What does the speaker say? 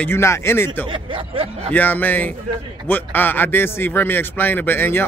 You not in it though. You know what I mean? What I did see Remy explain it, but in your